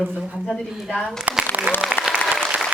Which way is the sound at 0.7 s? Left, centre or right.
Centre.